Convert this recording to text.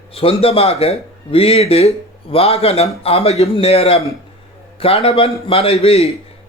சொந்தமாக வீடு வாகனம் அமையும் நேரம். கணவன் மனைவி.